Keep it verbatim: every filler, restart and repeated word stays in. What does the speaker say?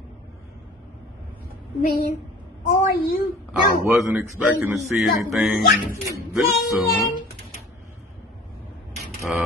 Man, all you I wasn't expecting to see anything this soon. Uh,